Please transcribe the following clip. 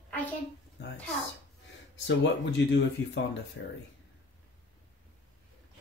I can Nice. tell. So what would you do if you found a fairy?